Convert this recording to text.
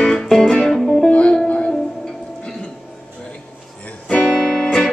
All right, all right. Ready? Yeah.